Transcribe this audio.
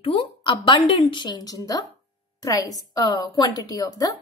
to abundant change in the price, quantity of the